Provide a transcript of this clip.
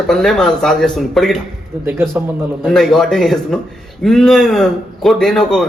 పనులే మా సార్ చేస్తుంది ఇప్పటికి. దగ్గర సంబంధాలు ఉన్నాయి కాబట్టి చేస్తున్నాం. ఇంకా నేను ఒక.